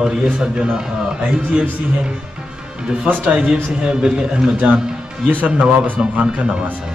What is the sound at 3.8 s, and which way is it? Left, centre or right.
Speech, centre.